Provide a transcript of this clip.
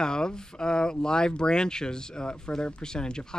Live branches for their percentage of